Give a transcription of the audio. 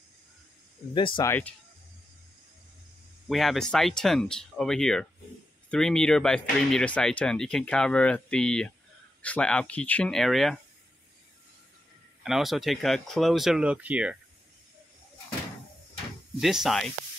This side, we have a side tent over here, 3 meter by 3 meter side tent. It can cover the slide out kitchen area. And also take a closer look here. This side,